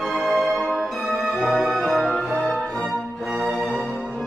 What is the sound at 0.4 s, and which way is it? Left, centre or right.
Music, centre.